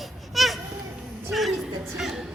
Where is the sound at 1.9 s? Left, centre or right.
Centre.